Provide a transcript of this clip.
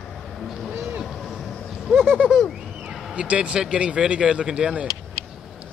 You're dead set getting vertigo looking down there.